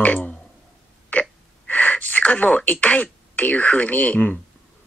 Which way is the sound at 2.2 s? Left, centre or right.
Left.